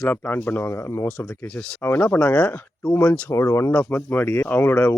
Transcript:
எல்லாம் பிளான் பண்ணுவாங்க. Most of the cases அவங்க என்ன பண்ணாங்க, 2 மந்த்ஸ் ஒரு 1.5 மந்த் முன்னாடி அவங்களோட.